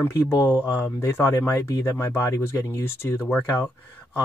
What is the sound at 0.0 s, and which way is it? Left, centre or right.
Speech, left.